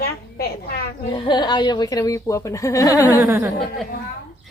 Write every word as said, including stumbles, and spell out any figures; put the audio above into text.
นะแปะทาง เอาอย่าไปแค่มีผัวเพิ่น